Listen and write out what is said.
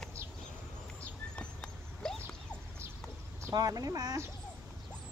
ฟอร์ดมานี่มา